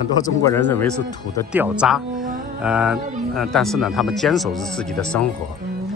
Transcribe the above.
很多中国人认为是土的掉渣，但是呢，他们坚守着自己的生活。